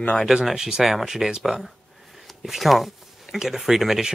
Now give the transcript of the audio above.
No, it doesn't actually say how much it is, but if you can't get the Freedom Edition,